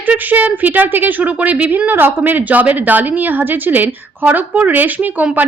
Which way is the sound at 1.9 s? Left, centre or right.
Right.